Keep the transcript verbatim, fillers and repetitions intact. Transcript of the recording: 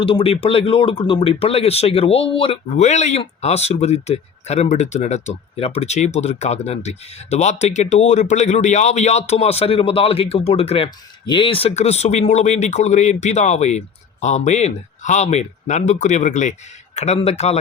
உம்முடைய பிள்ளைகளோடு கூட உம்முடைய பிள்ளைகள் செய்கிற ஒவ்வொரு வேலையும் ஆசீர்வதித்து கரம்பிடித்து நடத்தும். இது அப்படி செய்யப்பதற்காக நன்றி. இந்த வார்த்தை கேட்ட ஒவ்வொரு பிள்ளைகளுடைய ஆவி, ஆத்துமா, சரீரம் ஆளுகைக்கு கொடுக்கிறேன். இயேசு கிறிஸ்துவின் மூலம் வேண்டிக் கொள்கிறேன் பிதாவே, ஆமேன், ஆமேன். அன்புக்குரியவர்களே, கடந்த கால.